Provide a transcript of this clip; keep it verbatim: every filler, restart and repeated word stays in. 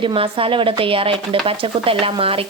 ഒരു മസാല ഇവിടെ തയ്യാറായിട്ടുണ്ട്. പച്ചക്കുത്തെല്ലാം മാറി.